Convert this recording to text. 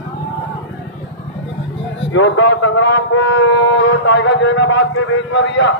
योद्धा संग्रामपुर और टाइगर जैनाबाद के बीच में भैया।